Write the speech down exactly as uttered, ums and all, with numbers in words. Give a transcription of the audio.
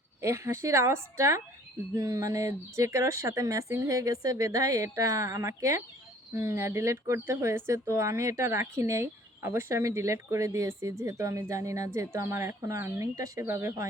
এই হাসির আওয়াজটা মানে যে কারোর সাথে ম্যাচিং হয়ে গেছে বেধায় এটা আমাকে ডিলিট করতে হয়েছে। তো আমি এটা রাখি নেই, অবশ্যই আমি ডিলিট করে দিয়েছি, যেহেতু আমি জানি না, যেহেতু আমার এখনও আর্নিংটা সেভাবে হয়।